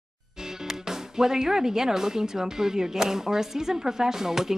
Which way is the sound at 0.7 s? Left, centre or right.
Centre.